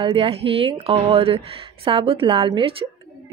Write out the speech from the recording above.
दिया हींग और साबुत लाल मिर्च।